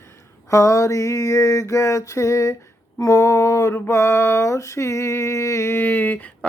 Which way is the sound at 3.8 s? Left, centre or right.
Left.